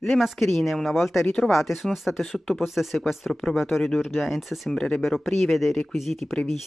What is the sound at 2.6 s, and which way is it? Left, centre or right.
Speech, centre.